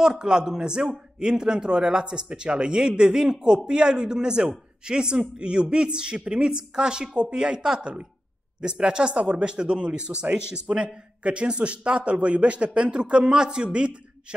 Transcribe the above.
La Dumnezeu, intră într-o relație specială. Ei devin copii ai lui Dumnezeu și ei sunt iubiți și primiți ca și copii ai Tatălui. Despre aceasta vorbește Domnul Iisus aici și spune că însuși Tatăl vă iubește pentru că m-ați iubit și